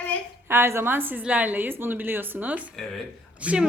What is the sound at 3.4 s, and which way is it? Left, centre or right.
Speech, right.